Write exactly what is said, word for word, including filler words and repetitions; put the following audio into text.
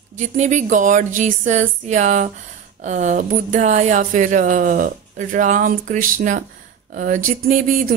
जितने भी God, Jesus या बुद्धा या फिर राम कृष्ण, जितने भी।